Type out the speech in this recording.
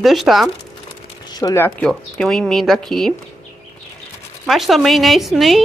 Tá? Deixa eu olhar aqui, ó. Tem uma emenda aqui. Mas também, né, isso nem.